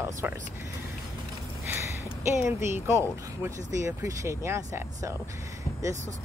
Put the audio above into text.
First. In the gold, which is the appreciating asset. So this was